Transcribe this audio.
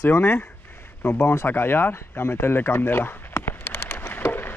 Nos vamos a callar y a meterle candela.